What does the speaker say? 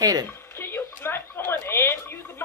Hayden. Can you snipe someone and use a